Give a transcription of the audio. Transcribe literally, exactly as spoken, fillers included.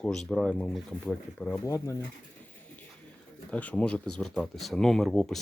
Також збираємо ми комплекти переобладнання. Так що можете звертатися. Номер в описі.